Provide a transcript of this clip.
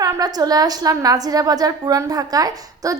আমরা চলে আসলাম নাজিরা বাজার পুরান ঢাকায়। তো।